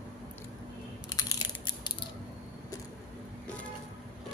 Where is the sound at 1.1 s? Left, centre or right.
Centre.